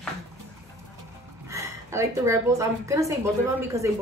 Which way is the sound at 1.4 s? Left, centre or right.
Centre.